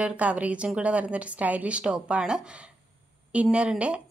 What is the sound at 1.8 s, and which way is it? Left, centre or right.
A woman's voice, centre.